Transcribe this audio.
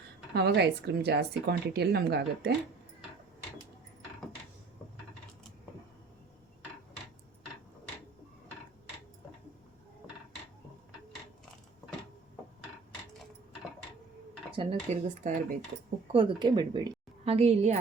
ಆವಾಗ ice cream ಜಾಸ್ತಿ ಕ್ವಾಂಟಿಟಿಯಲ್ಲಿ ನಮಗಾಗುತ್ತೆ. ಚೆನ್ನಾಗಿ ತಿರುಗಿಸ್ತಾ ಇರಬೇಕು, ಉಕ್ಕೋದಕ್ಕೆ ಬಿಡಬೇಡಿ. ಹಾಗೆ ಇಲ್ಲಿ.